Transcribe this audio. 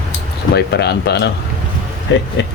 So may paraan pa, ano?